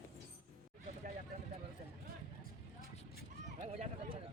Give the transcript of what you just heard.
रंग हो जाता।